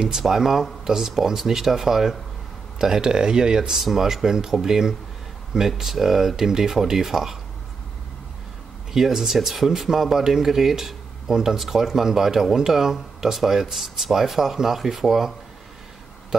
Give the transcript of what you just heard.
Zweimal, das ist bei uns nicht der Fall. Da hätte er hier jetzt zum Beispiel ein Problem mit dem DVD-Fach. Hier ist es jetzt fünfmal bei dem Gerät und dann scrollt man weiter runter. Das war jetzt zweifach nach wie vor.